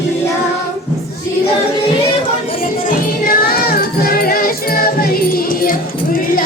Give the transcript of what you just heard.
ಶಿವವೇ ಹೊನ್ನಿನ ಕಳಶವಯ್ಯ. ಉಳ್ಳ.